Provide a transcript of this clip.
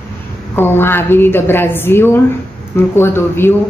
Com a Avenida Brasil, em Cordovil.